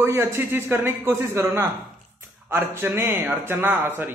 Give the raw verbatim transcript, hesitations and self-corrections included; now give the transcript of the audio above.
कोई अच्छी चीज करने की कोशिश करो ना। अर्चने अर्चना सॉरी।